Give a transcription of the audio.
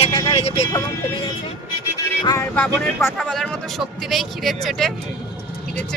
একাকার এই যে পেখমও থেমে গেছে। আর বাবনের কথা বলার মতো শক্তি নেই খিদের চোটে। খিদের।